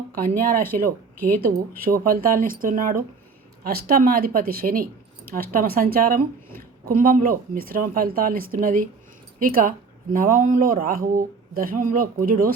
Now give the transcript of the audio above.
కన్యారాశిలో కేతువు శుభ ఫలితాలను ఇస్తున్నాడు. అష్టమాధిపతి శని అష్టమ సంచారము కుంభంలో మిశ్రమ ఫలితాలను ఇస్తున్నది. ఇక నవమంలో రాహువు, దశమంలో కుజుడు.